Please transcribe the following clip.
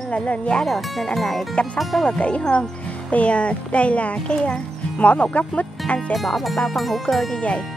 Là lên giá rồi nên anh lại chăm sóc rất là kỹ hơn. Thì đây là cái mỗi một gốc mít anh sẽ bỏ một bao phân hữu cơ như vậy.